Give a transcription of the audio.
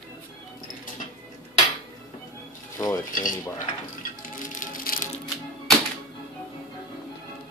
Throw it a candy bar.